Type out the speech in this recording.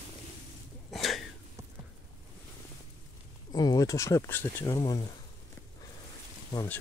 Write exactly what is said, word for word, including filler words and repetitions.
О, эту шляпку, кстати, нормально. Ладно, все.